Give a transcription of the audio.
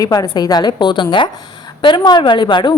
வழிபாடு செய்தாலே போதுங்க. பெருமாள் வழிபாடு.